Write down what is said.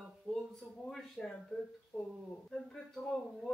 Rose rouge, c'est un peu trop.